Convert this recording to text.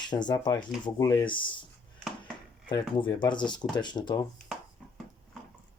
Ten zapach i w ogóle jest, tak jak mówię, bardzo skuteczny to.